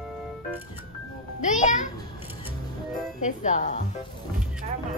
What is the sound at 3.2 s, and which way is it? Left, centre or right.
Speech, left.